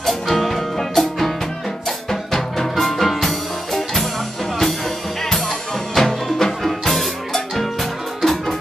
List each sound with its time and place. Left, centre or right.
0.0 s music: centre
5.9 s music: centre